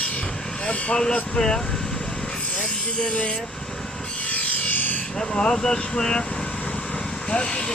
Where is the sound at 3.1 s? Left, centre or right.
Left.